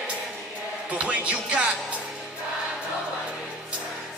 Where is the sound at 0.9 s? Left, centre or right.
Right.